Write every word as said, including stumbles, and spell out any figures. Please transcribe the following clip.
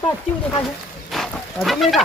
કેવું દેખાય છે? હજુ મેઘા.